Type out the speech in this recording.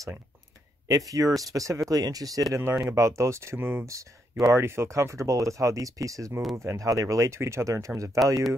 If you're specifically interested in learning about those two moves, you already feel comfortable with how these pieces move and how they relate to each other in terms of value.